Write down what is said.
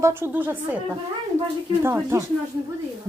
Бачу, дуже сита. Прибираємо, бачиш, які він твердіший, наш не буде його.